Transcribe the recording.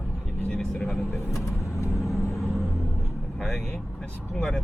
이 비즈니스를 하는데 다행히 한 10분간에.